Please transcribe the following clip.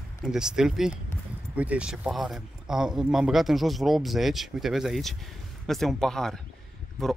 Unde stâlpii? Uite aici ce pahare. M-am băgat în jos vreo 80. Uite, vezi aici? Ăsta e un pahar. Vreo